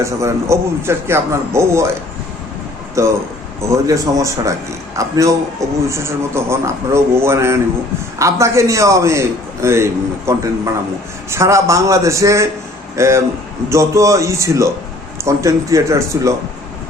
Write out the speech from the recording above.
করেন। অপু বিশ্বাস কি আপনার বউ হয়? তো হইলে সমস্যাটা কি? আপনিও অপু বিশ্বাসের মতো হন, আপনারাও বউ বানায় নিব। আপনাকে নিয়েও আমি এই কন্টেন্ট বানাবো। সারা বাংলাদেশে যত ছিল, কন্টেন্ট ক্রিয়েটার ছিল।